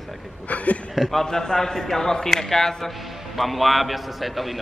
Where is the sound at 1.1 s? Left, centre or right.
Centre.